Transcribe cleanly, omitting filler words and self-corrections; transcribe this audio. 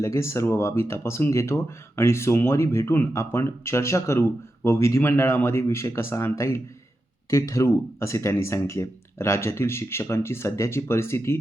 लगेच सर्व बाबी तपासून घेतो आणि सोमवारी भेटून आपण चर्चा करू व विधिमंडळामध्ये विषय कसा आणता येईल ते ठरवू, असे त्यांनी सांगितले. राज्यातील शिक्षकांची सध्याची परिस्थिती.